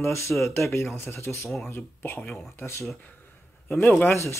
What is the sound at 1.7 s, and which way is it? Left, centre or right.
A man's voice, left.